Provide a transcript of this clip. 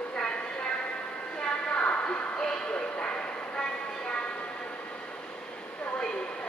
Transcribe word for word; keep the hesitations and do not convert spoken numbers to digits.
站车，请到一 A 月台等车。各位旅客。